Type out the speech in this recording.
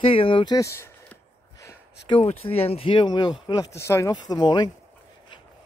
Okay, young Otis, let's go over to the end here and we'll have to sign off for the morning.